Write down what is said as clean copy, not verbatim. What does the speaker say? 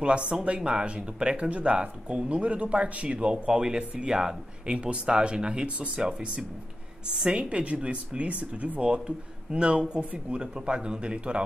Vinculação da imagem do pré-candidato com o número do partido ao qual ele é filiado em postagem na rede social Facebook, sem pedido explícito de voto, não configura propaganda eleitoral.